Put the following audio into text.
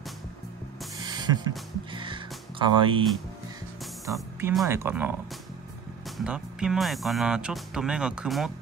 かわいい。脱皮前かな。脱皮前かな。ちょっと目が曇っ